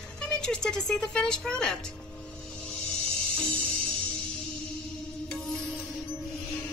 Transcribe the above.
I'm interested to see the finished product.